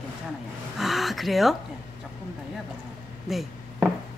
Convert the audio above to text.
괜찮아요. 아, 그래요? 네, 조금 더 해도. 네.